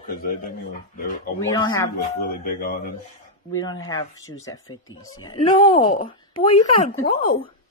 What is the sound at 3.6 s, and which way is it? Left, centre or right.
Speech, centre.